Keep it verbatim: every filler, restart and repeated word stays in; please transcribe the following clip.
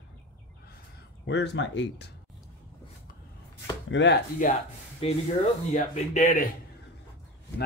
Where's my eight? Look at that. You got baby girl and you got big daddy.